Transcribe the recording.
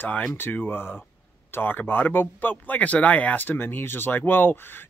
time to talk about it. But like I said, I asked him, and he's just like, well,